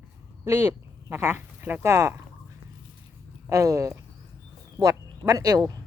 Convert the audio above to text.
รีบนะคะ แล้วก็ ปวดบั้นเอว